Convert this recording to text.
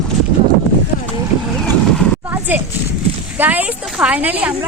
বাজে গাইস। তো ফাইনালি আমরা।